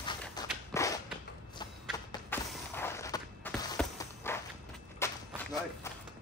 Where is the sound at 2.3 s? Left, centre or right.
Centre.